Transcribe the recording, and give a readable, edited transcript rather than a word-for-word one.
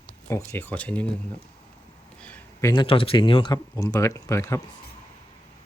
โอเค ขอใช้นิ้วหนึ่งครับ เป็นหน้าจอ 14 นิ้วครับ ผมเปิดครับ